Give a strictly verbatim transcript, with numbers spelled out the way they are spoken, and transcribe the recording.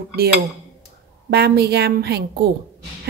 Điều, ba mươi gam hành củ.